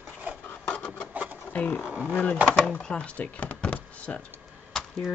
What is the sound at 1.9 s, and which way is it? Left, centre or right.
Speech, right.